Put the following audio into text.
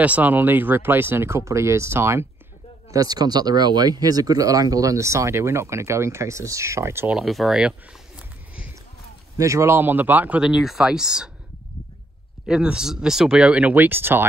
Sign will need replacing in a couple of years' time. Let's contact the railway. Here's a good little angle down the side here. We're not going to go in case there's shite all over here. There's your alarm on the back with a new face. This will be out in a week's time.